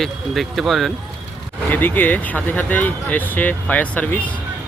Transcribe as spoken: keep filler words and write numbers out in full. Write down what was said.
দেখতে পারেন। এদিকে সাথে সাথেই এসছে ফায়ার সার্ভিস।